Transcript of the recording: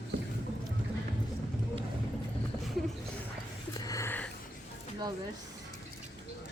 Bloggers.